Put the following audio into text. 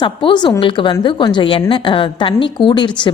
Suppose உங்களுக்கு வந்து கொஞ்சம் எண்ணெய் தண்ணி கூடிருச்சு.